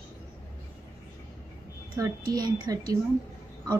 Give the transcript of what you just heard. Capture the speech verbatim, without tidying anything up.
thirty and thirty-one.